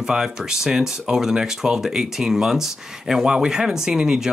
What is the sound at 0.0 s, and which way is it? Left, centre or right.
Speech, centre.